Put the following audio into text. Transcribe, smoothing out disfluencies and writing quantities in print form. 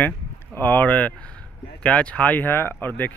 और catch high है और देखिए।